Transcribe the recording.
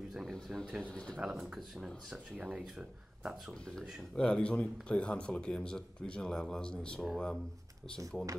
You think in terms of his development, because it's such a young age for that sort of position? Well, he's only played a handful of games at regional level, hasn't he? So it's important.